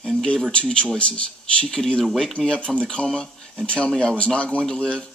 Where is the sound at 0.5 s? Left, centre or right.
Left.